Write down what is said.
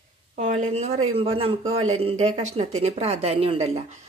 ഓലൻ എന്ന് പറയുമ്പോൾ നമുക്ക് ഓലന്റെ കഷ്ണത്തിന് പ്രാധാന്യമുണ്ടല്ലോ.